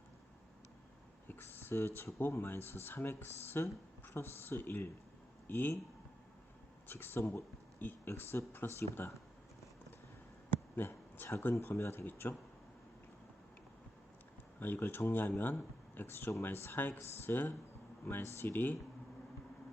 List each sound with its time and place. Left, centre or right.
1.3 s speech: left
6.8 s speech: left
8.1 s speech: left
10.8 s speech: left
14.6 s speech: left